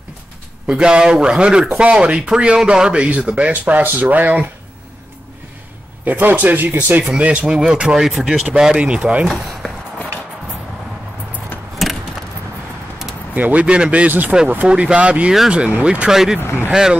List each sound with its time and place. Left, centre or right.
0.7 s speech: centre
6.0 s speech: right
7.0 s speech: right
7.4 s speech: centre
9.3 s chop: centre
11.8 s vehicle: centre
13.3 s speech: right
16.1 s speech: centre
16.3 s speech: left